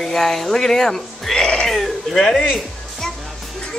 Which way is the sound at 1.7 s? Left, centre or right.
Centre.